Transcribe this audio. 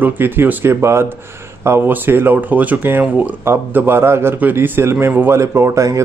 की थी, उसके बाद वो सेल आउट हो चुके हैं। वो अब दोबारा अगर कोई रीसेल में वो वाले प्लॉट आएंगे।